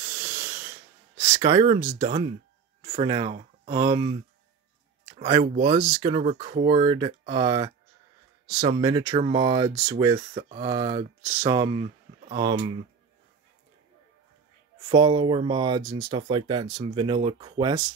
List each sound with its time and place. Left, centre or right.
0.1 s a sound: centre
1.1 s speech: centre
5.1 s a sound: right
5.8 s speech: centre
6.1 s speech: right
14.9 s speech: right